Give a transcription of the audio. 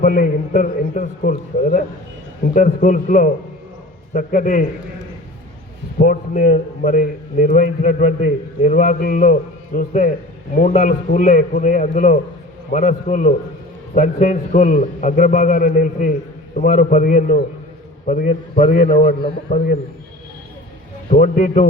Inter schools కదా, inter స్కూల్స్లో చక్కటి స్పోర్ట్స్ని మరి నిర్వహించినటువంటి నిర్వాహకుల్లో చూస్తే 3-4 స్కూల్లే ఎక్కువ ఉన్నాయి. అందులో మన school sunshine school అగ్రభాగాన నిలిచి సుమారు 15 అవార్డులు, 15 22.